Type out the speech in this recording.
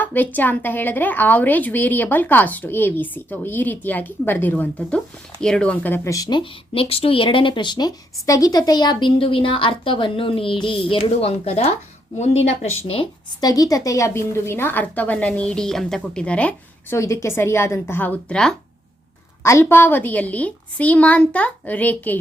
ವೆಚ್ಚ ಅಂತ ಹೇಳಿದ್ರೆ average variable cost, AVC. So ಈ ರೀತಿಯಾಗಿ ಬರೆದಿರುವಂಥದ್ದು 2 ಅಂಕದ ಪ್ರಶ್ನೆ. ನೆಕ್ಸ್ಟು ಎರಡನೇ ಪ್ರಶ್ನೆ, ಸ್ಥಗಿತತೆಯ ಬಿಂದುವಿನ ಅರ್ಥವನ್ನು ನೀಡಿ. 2 ಅಂಕದ ಮುಂದಿನ ಪ್ರಶ್ನೆ, ಸ್ಥಗಿತತೆಯ ಬಿಂದುವಿನ ಅರ್ಥವನ್ನು ನೀಡಿ ಅಂತ ಕೊಟ್ಟಿದ್ದಾರೆ. ಸೊ ಇದಕ್ಕೆ ಸರಿಯಾದಂತಹ ಉತ್ತರ ಅಲ್ಪಾವಧಿಯಲ್ಲಿ ಸೀಮಾಂತ ರೇಖೆಯು.